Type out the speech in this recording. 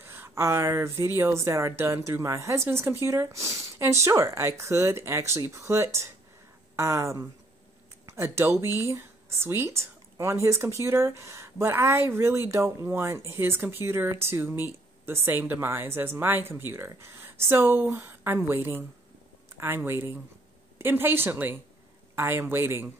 are videos that are done through my husband's computer. And sure, I could actually put Adobe Suite on his computer, but I really don't want his computer to meet the same demise as my computer. So I'm waiting. I'm waiting. Impatiently, I am waiting.